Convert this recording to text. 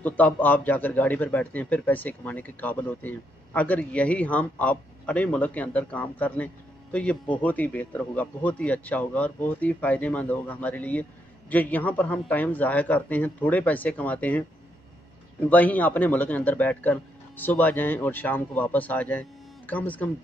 तो तब आप जाकर गाड़ी पर बैठते हैं, फिर पैसे कमाने के काबिल होते हैं। अगर यही हम आप अपने मुल्क के अंदर काम कर लें तो ये बहुत ही बेहतर होगा, बहुत ही अच्छा होगा और बहुत ही फ़ायदेमंद होगा हमारे लिए। जो यहाँ पर हम टाइम ज़ाया करते हैं, थोड़े पैसे कमाते हैं, वहीं अपने मुल्क के अंदर बैठकर सुबह जाएँ और शाम को वापस आ जाएँ, कम से कम।